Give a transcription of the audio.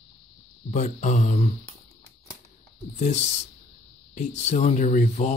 But this 8-cylinder